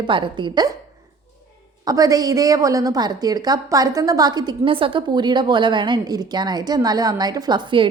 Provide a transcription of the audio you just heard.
പരത്തിയിട്ട് അപ്പോൾ ഇതേപോലെ ഒന്ന് പരത്തിയെടുക്കുക. പരത്തുന്ന ബാക്കി തിക്നെസ് ഒക്കെ പൂരിയുടെ പോലെ വേണം ഇരിക്കാനായിട്ട്, എന്നാലേ നന്നായിട്ട് ഫ്ലഫി ആയിട്ട്.